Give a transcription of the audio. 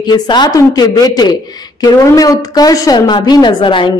के साथ उनके बेटे के रोल में उत्कर्ष शर्मा भी नजर आएंगे।